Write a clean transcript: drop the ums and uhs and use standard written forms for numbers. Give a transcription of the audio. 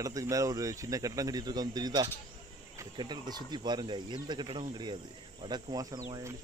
இடத்துக்கு மேலே ஒரு சின்ன கட்டடம் கட்டிட்டு இருக்கோம் தெரியுதா? இந்த கட்டடத்தை சுற்றி பாருங்கள், எந்த கட்டடமும் கிடையாது. வடக்கு மாசான மாயாண்டி.